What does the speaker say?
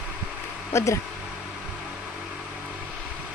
వద్దురా.